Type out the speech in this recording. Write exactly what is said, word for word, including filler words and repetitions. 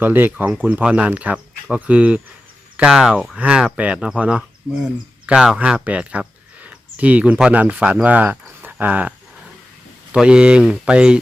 ตัวเลขของคุณพ่อนันครับ ก็คือ เก้าห้าแปดเนาะพ่อเนาะ แม่น เก้าห้าแปด ครับ ที่คุณพ่อนันฝันว่าอ่าตัวเองไป